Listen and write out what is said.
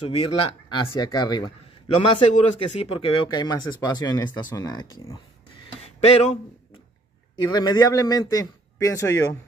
Subirla hacia acá arriba. Lo más seguro es que sí, porque veo que hay más espacio en esta zona de aquí, ¿no? Pero irremediablemente, pienso yo.